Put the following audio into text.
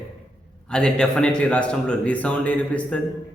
అది డెఫినెట్లీ రాష్ట్రంలో రీసౌండ్ వినిపిస్తుంది.